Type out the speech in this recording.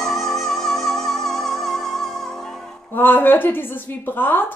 Oh, hört ihr dieses Vibrato?